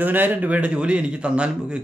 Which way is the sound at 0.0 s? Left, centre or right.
Right.